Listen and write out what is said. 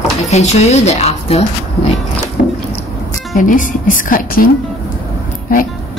I can show you the after, like, and this is quite clean, right?